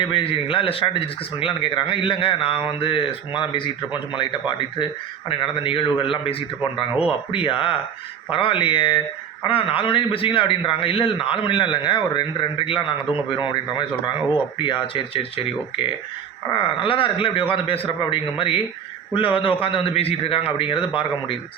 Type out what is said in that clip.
பேசுறீங்களா இல்லை strategy discuss பண்ணீங்களான்னு கேட்குறாங்க. இல்லைங்க, நான் வந்து சும்மா தான் பேசிகிட்டு இருப்போம், சும்மா லைட்டாக பாட்டிட்டு அன்றைக்கி நடந்த நிகழ்வுகள்லாம் பேசிகிட்டு இருப்போன்றாங்க. ஓ அப்படியா, பரவாயில்லையே, ஆனால் 4 மணி பேசுவீங்களா அப்படின்றாங்க. இல்லை இல்லை 4 மணிலாம் இல்லைங்க, ஒரு 2, 2:30க்கெலாம் நாங்கள் தூங்க போயிடுவோம் அப்படின்ற மாதிரி சொல்கிறாங்க. ஓ அப்படியா, சரி சரி சரி ஓகே, ஆனால் நல்லா தான் இருக்குல்ல இப்படி உட்காந்து பேசுகிறப்ப அப்படிங்கிற மாதிரி உள்ளே வந்து உட்காந்து வந்து பேசிகிட்டு இருக்காங்க அப்படிங்கிறது பார்க்க முடியுது.